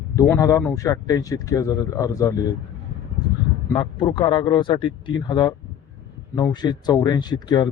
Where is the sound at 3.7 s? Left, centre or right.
Centre.